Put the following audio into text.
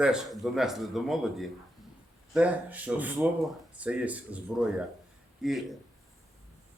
Теж донесли до молоді те, що слово — це є зброя. І